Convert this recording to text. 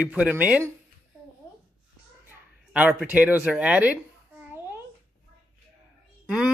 You put them in. Our potatoes are added.